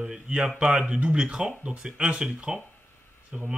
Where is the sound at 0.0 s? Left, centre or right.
Centre.